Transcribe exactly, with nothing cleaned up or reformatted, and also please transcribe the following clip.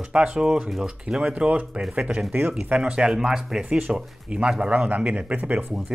Los pasos y los kilómetros, perfecto sentido. Quizás no sea el más preciso y más valorando también el precio, pero funciona.